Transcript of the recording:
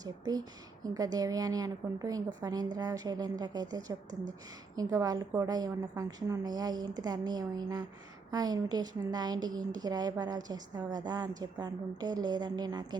చెప్పి ఇంకా దేవయాని అనుకుంటూ ఇంకా ఫణీంద్ర శైలేంద్రకి అయితే చెప్తుంది. ఇంకా వాళ్ళు కూడా ఏమన్నా ఫంక్షన్ ఉన్నాయా ఏంటి ధరణి, ఏమైనా ఇన్విటేషన్ ఉందా, ఆ ఇంటికి ఇంటికి రాయబారాలు చేస్తావు కదా అని చెప్పి అంటుంటే, లేదండి నాకు.